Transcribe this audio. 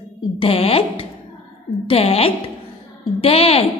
That, that, that.